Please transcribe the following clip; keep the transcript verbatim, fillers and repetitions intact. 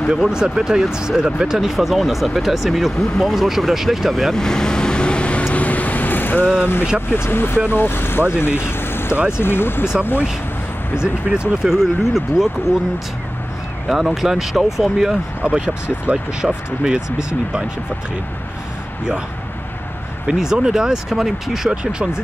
Wir wollen uns das Wetter jetzt, äh, das Wetter nicht versauen lassen. Das Wetter ist nämlich noch gut, morgen soll es schon wieder schlechter werden. Ähm, ich habe jetzt ungefähr noch, weiß ich nicht, dreißig Minuten bis Hamburg. Wir sind, ich bin jetzt ungefähr Höhe Lüneburg und ja, noch einen kleinen Stau vor mir, aber ich habe es jetzt gleich geschafft und mir jetzt ein bisschen die Beinchen vertreten. Ja, wenn die Sonne da ist, kann man im T-Shirtchen schon sitzen.